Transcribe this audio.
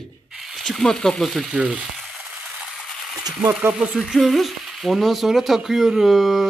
Küçük matkapla söküyoruz. Küçük matkapla söküyoruz. Ondan sonra takıyoruz.